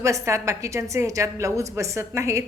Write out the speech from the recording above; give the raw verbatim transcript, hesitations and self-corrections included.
बसतात, बाकीच्यांचे ह्याच्यात ब्लाऊज बसत नाहीत.